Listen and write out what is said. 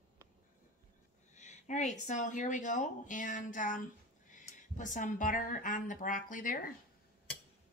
All right, so here we go, and put some butter on the broccoli there.